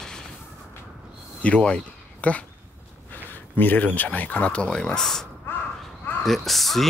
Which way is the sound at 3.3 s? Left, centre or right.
Left.